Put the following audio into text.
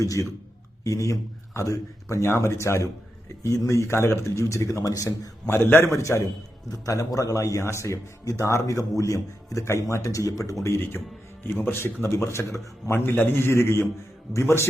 ചെയ്തു. ഇനിയും അത് ഇപ്പം ഞാൻ മരിച്ചാലും, ഇന്ന് ഈ കാലഘട്ടത്തിൽ ജീവിച്ചിരിക്കുന്ന മനുഷ്യന്മാരെല്ലാവരും മരിച്ചാലും ഇത് തലമുറകളായി ഈ ആശയം, ഈ ധാർമ്മിക മൂല്യം ഇത് കൈമാറ്റം ചെയ്യപ്പെട്ടുകൊണ്ടേയിരിക്കും. ഈ വിമർശിക്കുന്ന വിമർശകർ മണ്ണിൽ അലിഞ്ഞു ചേരുകയും.